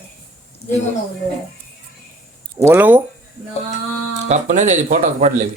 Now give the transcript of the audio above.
ઓલવો. કાપ નહીં, ફોટો પાડી લેવી.